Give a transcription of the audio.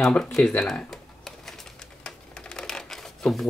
यहाँ पर खींच देना है। तो।